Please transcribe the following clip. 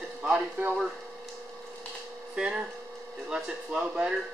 It's Bodyfiller thinner. It lets it flow better.